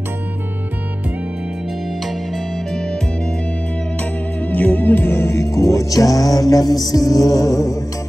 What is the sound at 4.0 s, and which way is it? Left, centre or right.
Music, left.